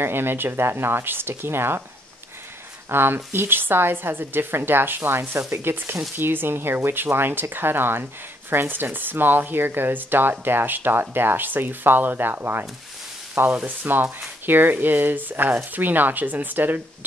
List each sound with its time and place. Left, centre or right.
0.0 s speech: right
2.9 s speech: right
13.5 s speech: right